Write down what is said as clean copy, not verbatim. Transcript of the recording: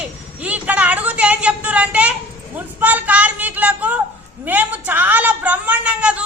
ఇక్కడ అడిగితే ఏం చెప్తున్నారంటే మున్సిపల్ కార్మికులకు మేము చాలా బ్రహ్మాండంగా.